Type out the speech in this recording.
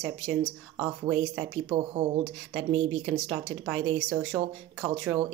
Perceptions of waste that people hold that may be constructed by their social, cultural,